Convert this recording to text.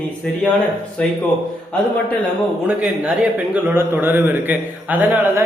நீ சரியான சைக்கோ, அது மட்டும் இல்லாம உனக்கு நிறைய பெண்களோட தொடர்பு இருக்கு, அதனாலதான்.